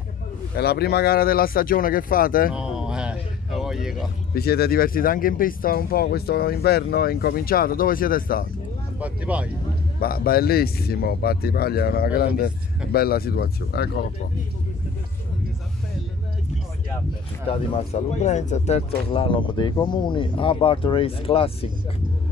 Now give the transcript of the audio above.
È la prima gara della stagione che fate? No, voglio. Vi siete divertiti anche in pista un po' questo inverno? È incominciato? Dove siete stati? A Battipaglia. Bellissimo, Battipaglia è una grande bella situazione. Eccolo qua. Città di Massa Lubrense, terzo slalom dei comuni, Abarth Race Classic.